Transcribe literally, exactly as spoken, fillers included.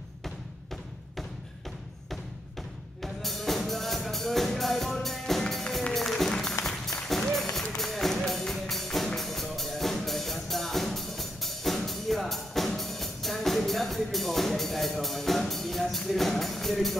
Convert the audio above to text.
皆さんこんにちは、カトリックハイボールです。やらせていただきました。次はシャングリラっていう曲をやりたいと思います。みんな知ってるかな？知ってる人。